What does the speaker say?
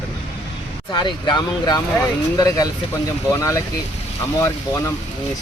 సారి గ్రామం గ్రామం అందరూ కలిసి కొంచెం బోనాలకి అమ్మవారికి బోనం.